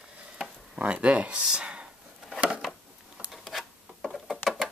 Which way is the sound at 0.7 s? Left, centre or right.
Right.